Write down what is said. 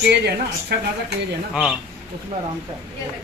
Cage है ना, अच्छा खासा केज है ना, हाँ। उसमें आराम से।